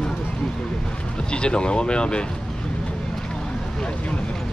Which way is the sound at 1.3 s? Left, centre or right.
Left.